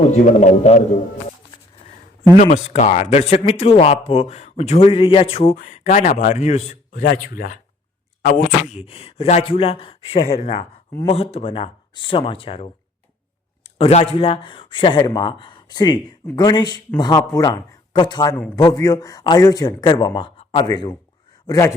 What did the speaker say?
જીવનમાં ઉતારજો. નમસ્કાર દર્શક મિત્રો, આપ જોઈ રહ્યા છો કાનાબાર ન્યૂઝ રાજુલા. આવો જોઈએ રાજુલા શહેરના મહત્વના સમાચારો. રાજુલા શહેરમાં શ્રી ગણેશ મહાપુરાણ કથાનું ભવ્ય આયોજન કરવામાં આવેલું. રાજુલા.